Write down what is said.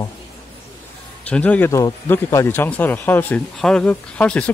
저녁에도 늦게까지 장사를 할 수 있을.